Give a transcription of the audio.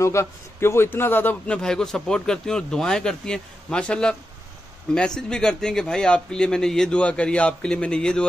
का कि वो इतना ज़्यादा अपने भाई को सपोर्ट करती हैं और दुआएं करती हैं। माशाल्लाह मैसेज भी करते हैं कि भाई आपके लिए मैंने ये दुआ करी है, आपके लिए मैंने ये दुआ।